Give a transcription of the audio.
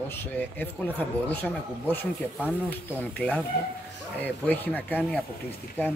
Εύκολα θα μπορούσαν να κουμπώσουν και πάνω στον κλάδο που έχει να κάνει αποκλειστικά.